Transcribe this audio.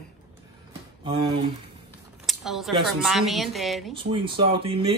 Those are for mommy and daddy. Sweet and salty mix.